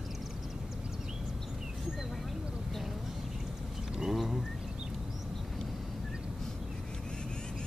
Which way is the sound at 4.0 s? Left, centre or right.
Centre.